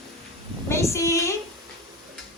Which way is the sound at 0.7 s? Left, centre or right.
Centre.